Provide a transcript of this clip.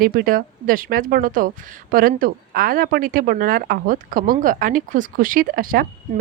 थालीपीठं, दशम्याच बनवतो, परंतु आज आपण इथे बनवणार आहोत खमंग आणि खुसखुशीत अशा.